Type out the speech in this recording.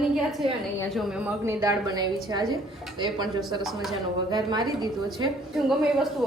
ગયા છે અને અહીંયા જો મેં મગની દાળ બનાવી છે આજે, તો એ પણ જો સરસ મજાનો વઘાર મારી દીધો છે. જો ગમે એ વસ્તુ.